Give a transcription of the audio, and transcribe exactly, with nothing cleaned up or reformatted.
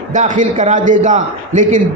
दाखिल करा देगा। लेकिन।